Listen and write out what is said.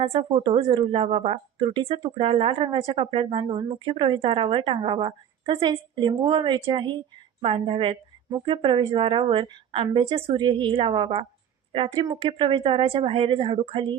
Photo जरूर लावावा. तुरटीचा तुकडा लाल रंगाच्या कपड्यात बांधून मुख्य प्रवेशद्वारावर टांगावा. तसेच लिंबू व मिरच्याही बांधाव्यात. मुख्य प्रवेशद्वारावर आंब्याचा सूर्यही लावावा. रात्री मुख्य प्रवेशद्वाराच्या बाहेर झाडूखाली.